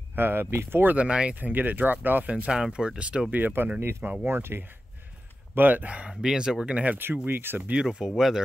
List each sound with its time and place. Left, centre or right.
0.1 s speech: right
0.9 s speech: right
1.3 s speech: right
2.4 s speech: centre
3.3 s speech: right
4.3 s speech: right
5.5 s speech: right
6.2 s speech: centre
7.0 s speech: right
7.7 s speech: centre